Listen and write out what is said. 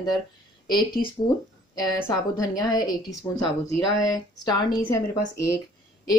अंदर 1 टीस्पून साबुत धनिया है, 1 टीस्पून साबुत ज़ीरा है, स्टार नीस है मेरे पास एक।